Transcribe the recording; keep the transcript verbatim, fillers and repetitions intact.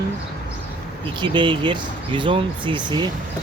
iki beygir, yüz on C C.